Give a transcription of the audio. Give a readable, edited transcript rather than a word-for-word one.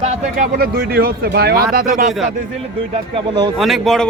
দাঁতে কেবল দুইটি হচ্ছে ভাই, দাঁতে বাচ্চা দিছিল, দুই দাঁত কেবল হচ্ছে। অনেক বড়।